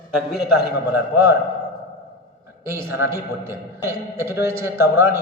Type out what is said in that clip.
তাকবীরে তাহরিমা বলার পর এই সানাটি পড়তেন। এটি রয়েছে তাবরানি।